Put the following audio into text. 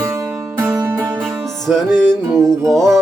Senin.